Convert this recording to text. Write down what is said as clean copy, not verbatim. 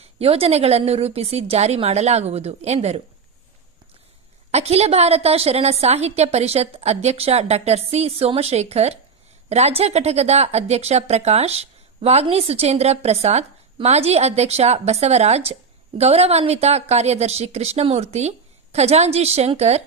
ಯೋಜನೆಗಳನ್ನು ರೂಪಿಸಿ ಜಾರಿ ಮಾಡಲಾಗುವುದು ಎಂದರು. ಅಖಿಲ ಭಾರತ ಶರಣ ಸಾಹಿತ್ಯ ಪರಿಷತ್ ಅಧ್ಯಕ್ಷ ಡಾ ಸಿ ಸೋಮಶೇಖರ್, ರಾಜ್ಯ ಘಟಕದ ಅಧ್ಯಕ್ಷ ಪ್ರಕಾಶ್, ವಾಗ್ನಿ ಸುಚೇಂದ್ರ ಪ್ರಸಾದ್, ಮಾಜಿ ಅಧ್ಯಕ್ಷ ಬಸವರಾಜ್, ಗೌರವಾನ್ವಿತ ಕಾರ್ಯದರ್ಶಿ ಕೃಷ್ಣಮೂರ್ತಿ, ಖಜಾಂಚಿ ಶಂಕರ್.